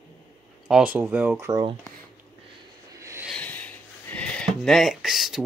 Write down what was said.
Also Velcro. Next,